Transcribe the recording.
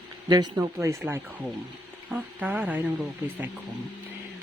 There's no place like home. Ah, taray ng no place like home.